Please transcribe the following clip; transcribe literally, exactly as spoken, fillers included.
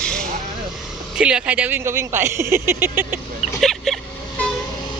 ที่เหลือใครจะวิ่งก็วิ่งไป